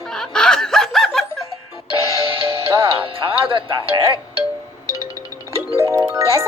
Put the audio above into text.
자, 다 됐다.